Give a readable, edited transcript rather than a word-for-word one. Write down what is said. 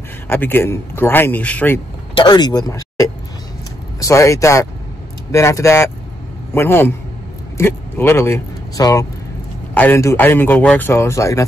I be getting grimy, straight dirty with my shit. So I ate that. Then after that, went home. Literally. So I didn't even go to work, so it's like nothing.